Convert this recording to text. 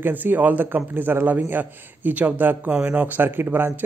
You can see all the companies are allowing each of the circuit branches.